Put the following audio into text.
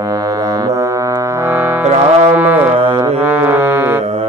Rama Rama Hare.